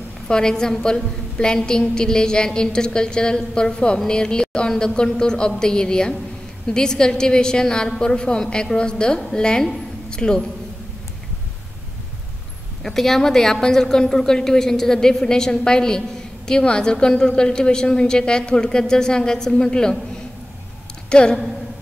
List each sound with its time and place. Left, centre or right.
0.3 s a woman's voice: centre
12.8 s a woman's voice: centre
21.1 s speech: centre